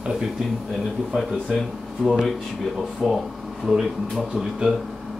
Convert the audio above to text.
515 and then put 5%. Flow rate should be about 4. Flow rate not too little.